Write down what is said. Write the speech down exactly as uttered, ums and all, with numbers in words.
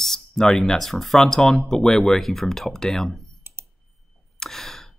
Noting that's from front on, but we're working from top down.